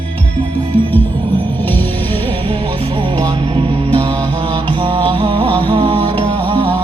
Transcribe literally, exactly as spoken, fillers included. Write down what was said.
สุวรรณาคา รา